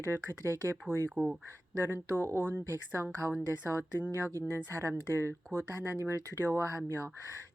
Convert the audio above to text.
그들에게 보이고 너는 또 온 백성 가운데서 능력 있는 사람들 곧 하나님을 두려워하며